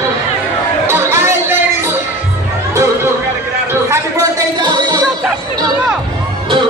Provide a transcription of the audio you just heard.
All right, ladies. Happy birthday, Don't touch me no more.